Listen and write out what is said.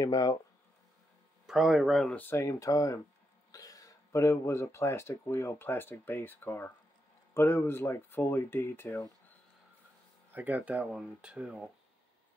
Came out probably around the same time, but it was a plastic wheel, plastic base car. But it was like fully detailed. I got that one too.